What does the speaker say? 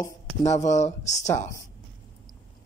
Naval Staff.